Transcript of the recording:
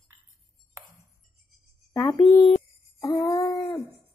Tapi.